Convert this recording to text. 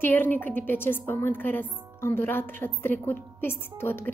Puternică de pe acest pământ care ați îndurat și ați trecut peste tot.